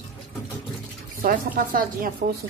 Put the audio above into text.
Só essa passadinha fosse.